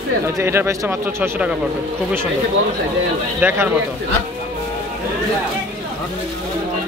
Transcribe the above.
এই যে এটার প্রাইসটা মাত্র 600 টাকা পড়বে, খুবই সুন্দর দেখার মতো।